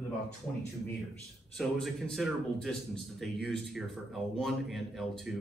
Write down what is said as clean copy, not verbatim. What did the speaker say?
About 22 meters. So it was a considerable distance that they used here for L1 and L2.